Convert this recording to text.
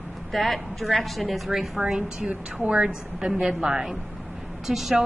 That direction is referring to towards the midline. To show